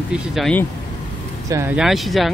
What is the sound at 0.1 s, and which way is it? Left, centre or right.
Speech, centre.